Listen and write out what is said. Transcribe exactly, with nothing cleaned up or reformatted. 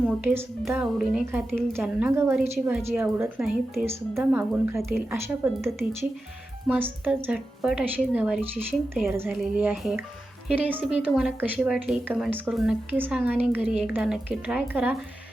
मोठेसुद्धा आवडीने खातील, ज्यांना गवारीची भाजी आवडत नाही ते सुद्धा मागून खातील. अशा पद्धतीची मस्त झटपट अशी गवारीची शेंग तयार झालेली आहे. ही रेसिपी तुम्हाला कशी वाटली कमेंट्स करून नक्की सांगा आणि घरी एकदा नक्की ट्राय करा.